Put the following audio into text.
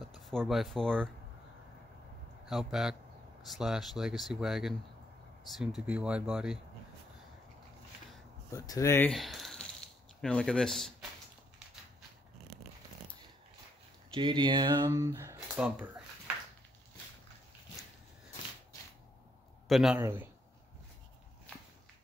Got the 4x4 Outback slash Legacy wagon, soon to be Widebody. But today, I'm gonna look at this JDM bumper. But not really.